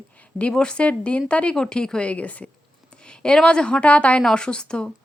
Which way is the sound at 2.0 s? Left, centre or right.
Left.